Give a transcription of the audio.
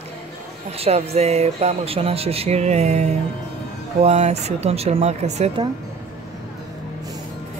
עכשיו זה פעם ראשונה ששיר רואה סרטון של מרק קסטה.